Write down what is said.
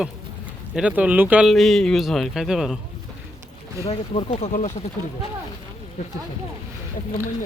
এটা তো locally use হয়, খাইতে পারো। এটা আগে তোমার কোকা কোলার সাথে খুলে দাও, পেপসির সাথে।